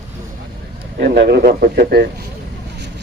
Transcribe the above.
ಏನು ನಗರದ ಸ್ವಚ್ಛತೆ.